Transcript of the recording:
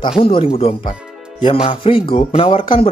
tahun 2024. Yamaha FreeGo menawarkan